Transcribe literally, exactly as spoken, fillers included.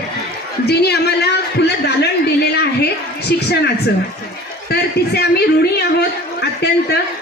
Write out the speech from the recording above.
जिने आम्हाला खुलं दालन दिलेलं आहे शिक्षणाचं, तर तिचे आम्ही ऋणी आहोत अत्यंत.